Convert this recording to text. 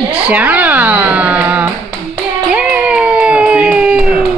Job. Yay!